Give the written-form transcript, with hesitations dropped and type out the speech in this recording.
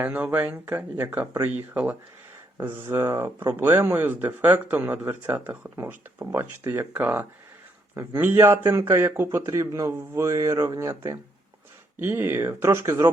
Новенька, яка приїхала з проблемою, з дефектом на дверцятах. От можете побачити, яка вм'ятинка, яку потрібно вирівняти. І трошки зроблено.